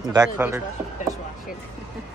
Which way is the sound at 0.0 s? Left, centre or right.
Centre.